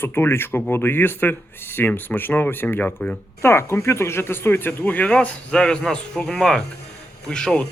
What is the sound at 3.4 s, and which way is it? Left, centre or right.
Speech, left.